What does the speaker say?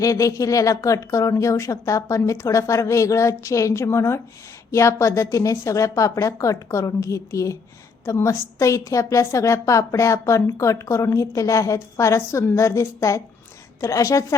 देखील याला कट करून घेऊ शकता, पण मी थोडंफार वेगळं चेंज म्हणून या पद्धतीने सगळ्या पापड्या कट करून घेते. तर मस्त इथे आपल्या सगळ्या पापड्या आपण कट करून घेतलेल्या आहेत, फारच सुंदर दिसत आहेत. तर अशाच.